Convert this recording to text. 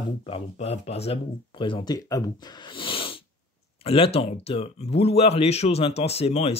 Vous, pardon, pas à vous, présenter à vous. L'attente. Vouloir les choses intensément et